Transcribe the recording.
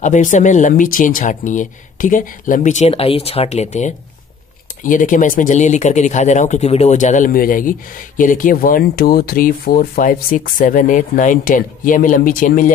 अब इसे हमें लंबी चेन छांटनी है, ठीक है। लंबी चेन आइए छांट लेते हैं। ये देखिए मैं इसमें जल्दी जल्दी करके दिखा दे रहा हूँ क्योंकि वीडियो बहुत ज़्यादा लंबी हो जाएगी। ये देखिए 1 2 3 4 5 6 7 8 9 10, ये हमें लंबी चेन मिल जाएगी।